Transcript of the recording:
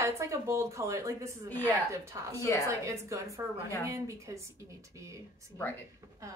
It's like a bold color. Like this is an active top. So it's like it's good for running in because you need to be seen. Right.